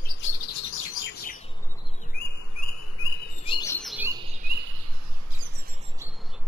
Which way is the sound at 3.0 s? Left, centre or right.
Left.